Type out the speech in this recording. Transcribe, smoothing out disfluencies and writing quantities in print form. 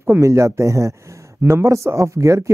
आपको मिल जाते हैं। Numbers of gear की।